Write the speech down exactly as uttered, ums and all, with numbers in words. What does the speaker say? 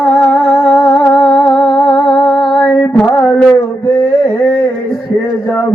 ভালোবেসে যাব।